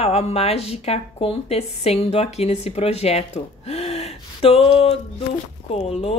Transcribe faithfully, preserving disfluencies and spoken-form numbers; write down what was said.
A mágica acontecendo aqui nesse projeto. Todo colorido.